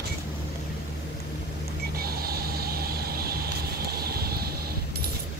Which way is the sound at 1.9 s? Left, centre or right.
Right.